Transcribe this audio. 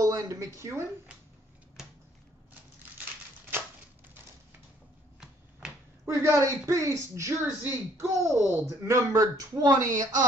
Roland McKeown. We've got a base jersey gold, number 20